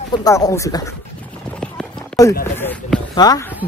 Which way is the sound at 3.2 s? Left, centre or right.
Centre.